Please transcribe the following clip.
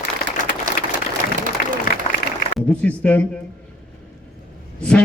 Bu sistem.